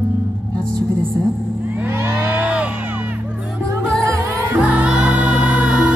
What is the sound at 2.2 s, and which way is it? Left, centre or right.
Crowd, centre.